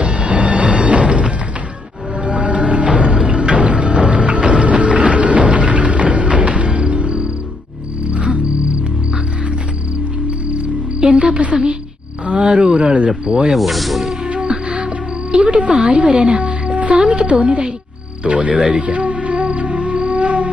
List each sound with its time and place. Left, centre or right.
0.0 s music: right
8.1 s cricket: right
10.5 s cricket: right
12.3 s a sound: right
12.7 s cricket: right
13.5 s snake: centre
14.3 s music: right
15.9 s speech: right
16.3 s music: right
16.9 s speech: right
18.7 s music: right